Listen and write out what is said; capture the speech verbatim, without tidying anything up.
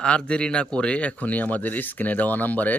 আর দেরি না করে এখনই আমাদের স্ক্রিনে দেওয়া নাম্বারে।